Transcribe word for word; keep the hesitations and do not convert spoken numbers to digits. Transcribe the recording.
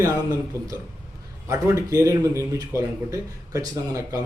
ఆనందాన్ని పొందుతారు. అటువంటి కెరీర్ మీరు నిర్మించుకోవాలనుకుంటే ఖచ్చితంగా నాకు.